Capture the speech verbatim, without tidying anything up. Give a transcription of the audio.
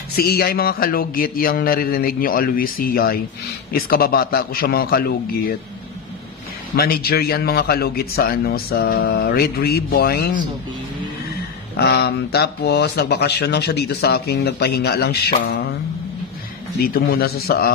Si Iyay, mga kalugit, yung naririnig nyo always si Iyay, is kababata ko siya, mga kalugit. Manager yan, mga kalugit, sa ano, sa Red Ribbon. Um, tapos, nagbakasyon lang siya dito sa aking, nagpahinga lang siya. Dito muna sa sa.